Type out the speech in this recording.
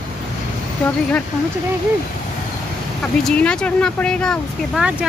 तो अभी घर पहुंच गए हैं, अभी जीना चढ़ना पड़ेगा, उसके बाद।